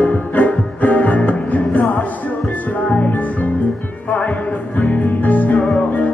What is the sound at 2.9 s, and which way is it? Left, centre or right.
Music, left.